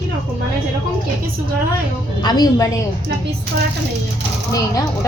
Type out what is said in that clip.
রকম, মানে যেরকম কেকে সুগার হয় এরকম। আমি মানে না, পিস করাটা নেই এখন। নেই না ওটা।